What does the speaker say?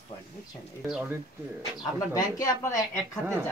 Point, বুঝছেন? Audit আপনার ব্যাংকে আপনার এক খাতে।